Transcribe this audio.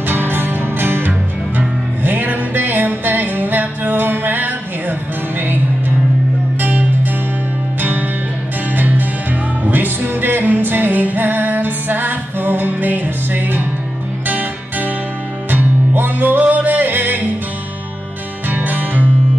Ain't a damn thing left around here for me. Wishing didn't take hindsight for me to see. One more day.